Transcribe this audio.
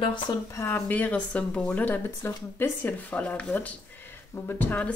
Noch so ein paar Meeressymbole, damit es noch ein bisschen voller wird. Momentan